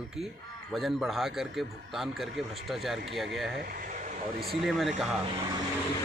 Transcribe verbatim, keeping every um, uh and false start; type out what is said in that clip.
बल्कि वजन बढ़ा करके भुगतान करके भ्रष्टाचार किया गया है। और इसीलिए मैंने कहा कि।